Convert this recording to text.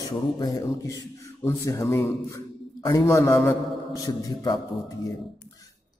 स्वरूप है, उनसे हमें अणिमा नामक सिद्धि प्राप्त होती है।